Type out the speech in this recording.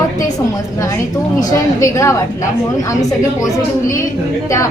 ते समजलं आणि तो विषय वेगळा वाटला, म्हणून आम्ही सगळे पॉझिटिव्हली त्या.